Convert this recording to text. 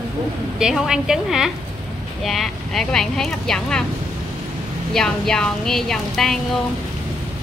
Chị không ăn trứng hả? Dạ, đây các bạn thấy hấp dẫn không? Giòn giòn, nghe giòn tan luôn.